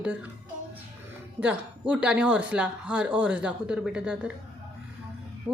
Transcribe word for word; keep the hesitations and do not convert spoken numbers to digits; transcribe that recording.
तर जा, उठ आणि हॉर्सला हॉर हॉर्स दाखव तर बेटा, जा तर.